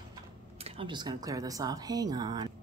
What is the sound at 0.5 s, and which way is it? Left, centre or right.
Speech, right.